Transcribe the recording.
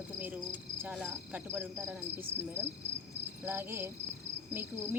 మీరు చాలా కట్టుబడి ఉంటారని అనిపిస్తుంది మేడం. అలాగే మీకు.